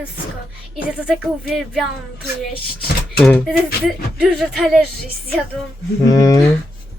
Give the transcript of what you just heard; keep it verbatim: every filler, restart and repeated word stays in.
Mięsko. I to tak uwielbiałam to jeść. Mm. Dużo talerzy zjadłam. Mm.